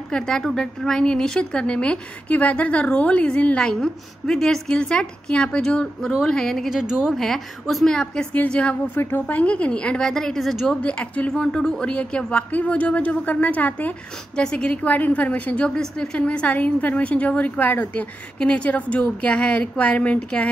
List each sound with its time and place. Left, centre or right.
0.1 s a woman's voice: centre
6.7 s speech: centre
7.2 s a woman's voice: centre
8.9 s a woman's voice: left
9.2 s speech: centre
10.7 s speech: centre
14.3 s speech: centre